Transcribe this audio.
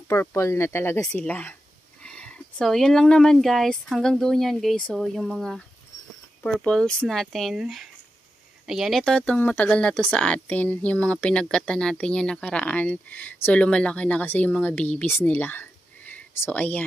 Purple na talaga sila. So, yun lang naman guys. Hanggang doon yan guys. So, yung mga purples natin. Ayan, itong matagal na to sa atin. Yung mga pinagkata natin yan nakaraan. So, lumalaki na kasi yung mga babies nila. So, ayan.